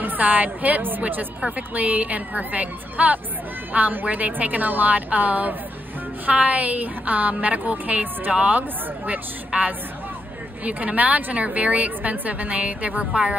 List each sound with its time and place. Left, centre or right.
0.0 s a woman's voice: right
13.1 s speech: centre